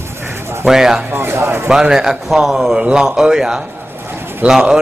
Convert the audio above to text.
မွဲယၫ. ဘၪနဲ အခွင်လီၩအၧယၫ လီၩအၧ